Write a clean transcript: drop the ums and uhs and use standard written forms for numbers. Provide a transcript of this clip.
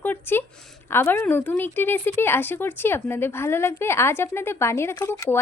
করছি আবারও নতুন একটি রেসিপি। আশা করছি আপনাদের ভালো লাগবে। আজ আপনাদের বানিয়ে দেখাবো।